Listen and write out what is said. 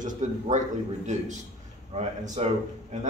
Just been greatly reduced, right? And so, and